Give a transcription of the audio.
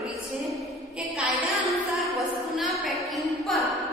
છે કે કાયદા અનુસાર વસ્તુના પેકિંગ પર.